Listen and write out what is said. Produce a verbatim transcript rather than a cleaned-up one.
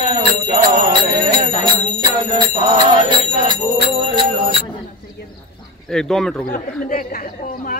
एक दो मिनट रुक जा।